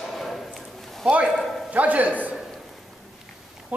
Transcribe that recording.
Point. Judges.